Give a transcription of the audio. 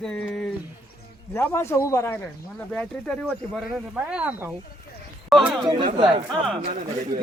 ते या माणसं उभा राहिलं, म्हणलं बॅटरी तरी होती बरं, नाही माझ्या अंगावर.